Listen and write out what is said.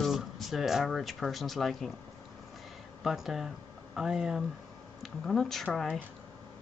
The average person's liking. But I'm gonna try.